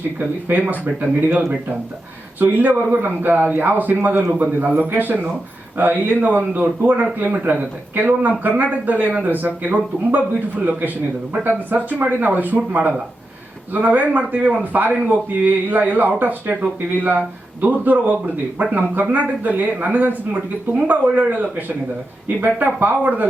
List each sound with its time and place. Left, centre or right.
0.2 s a man's voice: right
2.5 s a man's voice: right
4.3 s a man's voice: right